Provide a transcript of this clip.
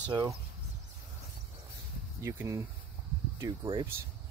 So you can do grapes.